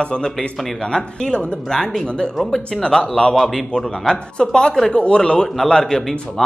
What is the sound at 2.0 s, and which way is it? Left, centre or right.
Speech, left.